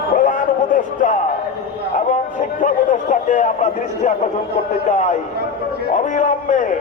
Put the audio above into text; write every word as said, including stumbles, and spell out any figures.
প্রধান উপদেষ্টা এবং শিক্ষা উপদেষ্টাকে আমরা দৃষ্টি আকর্ষণ করতে চাই, অবিলম্বে।